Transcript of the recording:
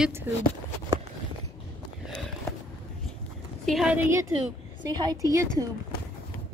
YouTube. Say hi to YouTube. Say hi to YouTube.